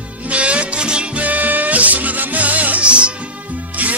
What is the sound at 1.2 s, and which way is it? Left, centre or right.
Music, right.